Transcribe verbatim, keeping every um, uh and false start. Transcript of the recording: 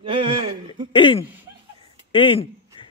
In. In.